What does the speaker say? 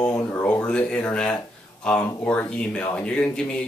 Or over the internet, or email. And you're going to give me